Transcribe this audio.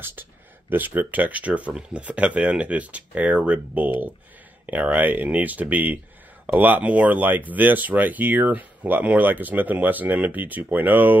This grip texture from the FN, it is terrible. All right, it needs to be a lot more like this right here, a lot more like a Smith & Wesson M&P 2.0.